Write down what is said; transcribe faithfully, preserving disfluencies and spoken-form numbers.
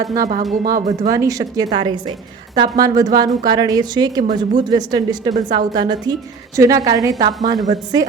ગુજરાતના ભાગોમાં વધવાની શક્યતા રહેશે. તાપમાન વધવાનું કારણ એ છે કે મજબૂત વેસ્ટર્ન ડિસ્ટર્બન્સ આવતા નથી, જેના કારણે તાપમાન વધશે.